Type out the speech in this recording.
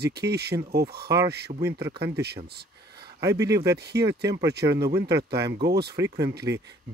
Indication of harsh winter conditions. I believe that here temperature in the winter time goes frequently.